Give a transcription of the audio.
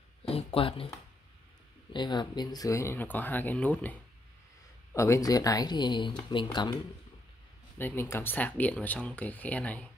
Đây, quạt này. Đây, và bên dưới này nó có hai cái nút này. Ở bên dưới đáy thì mình cắm, đây mình cắm sạc điện vào trong cái khe này.